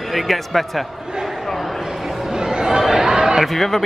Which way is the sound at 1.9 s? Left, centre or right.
Centre.